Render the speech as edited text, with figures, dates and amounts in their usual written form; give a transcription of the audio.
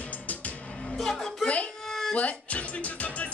Wait, what?